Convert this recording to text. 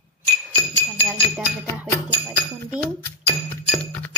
ধনিয়াৰ গোটা গোটা সৈতে মই খুন্দিম।